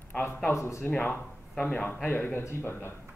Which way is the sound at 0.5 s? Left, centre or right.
Left.